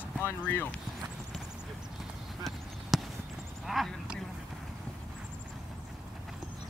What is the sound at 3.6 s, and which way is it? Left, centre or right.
Clip-clop, centre.